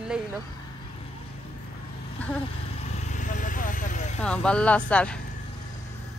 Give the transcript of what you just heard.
हिलो। बल्ल असार।